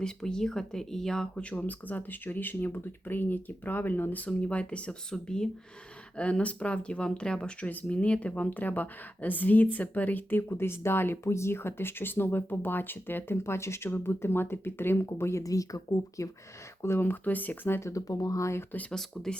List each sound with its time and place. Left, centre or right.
0.0 s speech: centre
1.5 s speech: left; by 5.5 s centre
6.1 s speech: left
7.6 s speech: left
17.0 s speech: left
17.7 s speech: left
18.9 s speech: centre